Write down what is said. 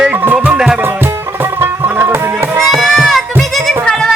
এই নতুন দেখাবে নয়, মানা করে দিলি। না, তুমি যেদিন।